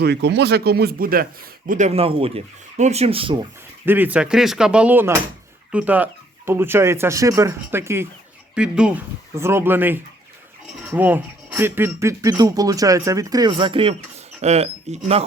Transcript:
Може, комусь буде в нагоді. Ну, в общем, що? Дивіться, кришка балона. Тут, виходить, шибер такий, піддув зроблений. Во, піддув, виходить, відкрив, закрив.